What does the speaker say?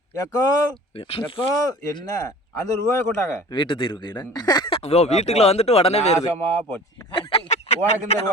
Echo echo என்ன அந்த ரூபாய் கொண்டாங்க. வீட்டு தீர்வுக்கு என்ன? ஓ, வீட்டுக்குள்ள வந்துட்டு உடனே போயிருது. நாசமா போச்சு உனக்கு இந்த.